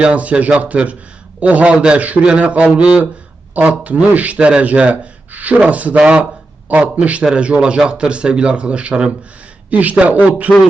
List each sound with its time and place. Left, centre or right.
0.0 s speech: right
2.0 s speech: right